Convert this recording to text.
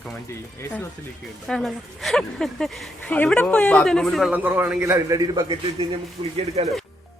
Recommend ചെയ്യും. AC കുറച്ച് leak ഉണ്ട്. ആണല്ലോ. എവിടെ പോയാലും ബാത്റൂമിൽ വെള്ളം കുറവാണെങ്കിൽ അതിന്റെ അടിയിൽ ബക്കറ്റ് വെച്ച് കഴിഞ്ഞാൽ നമുക്ക് കുളിക്കെടുക്കാലോ.